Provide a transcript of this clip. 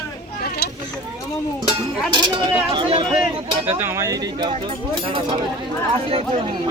আচ্ছা, আমার এইটাই দাও তো।